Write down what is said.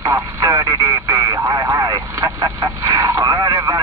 Plus 30 dB, high, high. Very, very.